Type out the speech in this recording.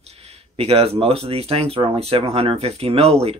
Because most of these tanks are only 750 milliliters.